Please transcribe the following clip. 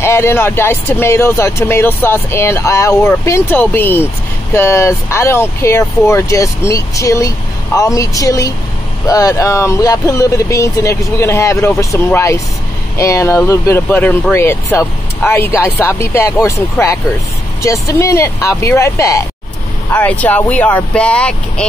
Add in our diced tomatoes, our tomato sauce, and our pinto beans, because I don't care for just meat chili, all meat chili, but we got to put a little bit of beans in there because we're going to have it over some rice and a little bit of butter and bread. So, all right, you guys, so I'll be back, or some crackers. Just a minute, I'll be right back. All right, y'all, we are back,